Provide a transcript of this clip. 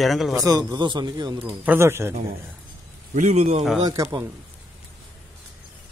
ஜனங்கள் பிரதோஷம் அன்னைக்கு வந்துருவாங்க. பிரதோஷம். ஆமாம், வெளியூர்லேருந்து வரவங்க தான் கேட்பாங்க.